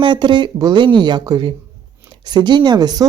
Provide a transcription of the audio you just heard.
Метри були ніякові. Сидіння високі.